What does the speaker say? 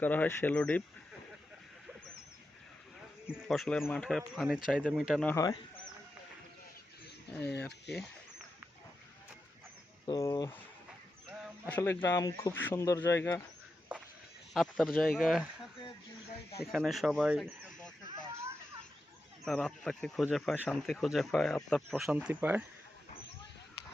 করা হয়, Cello deep. ফসলের মাঠে পানির চাহিদা মেটানো হয়, এই আর কি। তো আসলে গ্রাম খুব সুন্দর জায়গা, আত্মার জায়গা। এখানে সবাই তার আত্মাকে খুঁজে পায়, শান্তি খুঁজে পায়, আত্মার প্রশান্তি পায়।